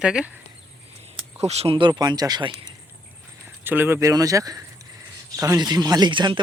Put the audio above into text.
থাকে, খুব সুন্দর পান চাষ হয়। চলো এবার বেরোনো যাক, কারণ যদি মালিক জানতে।